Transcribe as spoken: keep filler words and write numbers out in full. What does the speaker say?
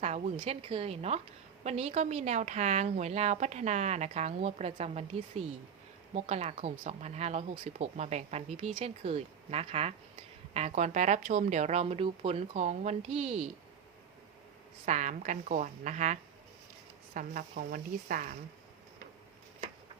สาวหวึงเช่นเคยเนาะวันนี้ก็มีแนวทางหวยลาวพัฒนานะคะ งวดประจำวันที่ สี่ มกราคม สองพันห้าร้อยหกสิบหก มาแบ่งปันพี่ๆเช่นเคยนะคะ อ่าก่อนไปรับชมเดี๋ยวเรามาดูผลของวันที่ สาม กันก่อนนะคะ สำหรับของวันที่ สาม